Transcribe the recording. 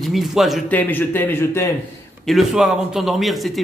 Dis mille fois je t'aime et je t'aime et je t'aime. Et le soir avant de t'endormir, c'était